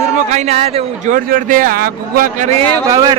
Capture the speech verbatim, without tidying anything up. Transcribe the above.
ચૂરમો ખાઈને આયા તે જોર જોર થી આ કુકવા કરે બાબા.